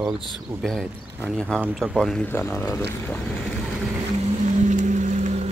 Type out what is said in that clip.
Dolls उभे आहेत आणि हा आमच्या कॉलनीत जाणारा रस्ता.